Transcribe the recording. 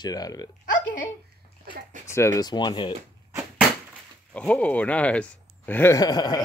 Shit out of it. Okay. Okay. Instead of this one hit. Oh, nice.